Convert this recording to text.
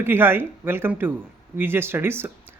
Hi, welcome to VJ Studies.